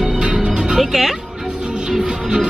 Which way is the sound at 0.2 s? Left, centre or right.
Right.